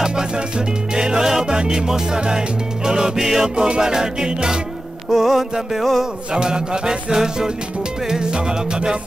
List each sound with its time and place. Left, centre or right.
0.0 s music: centre
3.4 s music: right
5.1 s music: centre
6.3 s music: centre